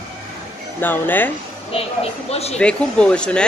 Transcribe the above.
Não, né? Vem com bojinho. Vem com bojo, né?